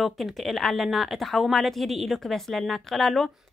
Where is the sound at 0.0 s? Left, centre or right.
Centre.